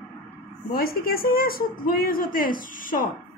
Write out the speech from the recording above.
Boys के कैसे use होते हैं शॉर्ट।